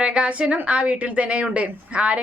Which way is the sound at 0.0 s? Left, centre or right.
Right.